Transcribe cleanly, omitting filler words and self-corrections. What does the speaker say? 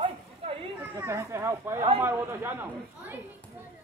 Porque se a gente errar o pai, arrumar outra já não.